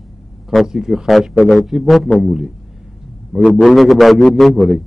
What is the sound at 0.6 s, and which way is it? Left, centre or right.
Speech, centre.